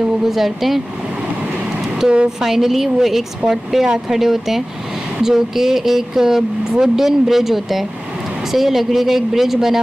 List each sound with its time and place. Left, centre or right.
0.0 s speech: centre
2.0 s a woman's voice: right
2.4 s speech: centre